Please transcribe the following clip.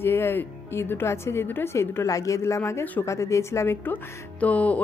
যে দুটো আছে, যে দুটো, সেই দুটো লাগিয়ে দিলাম, আগে শুকাতে দিয়েছিলাম একটু। তো।